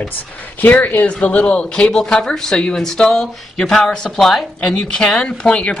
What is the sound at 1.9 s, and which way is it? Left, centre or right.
Speech, centre.